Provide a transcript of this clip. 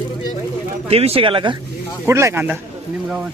2300 गेला का? कुठला आहे कांदा? निमगाव.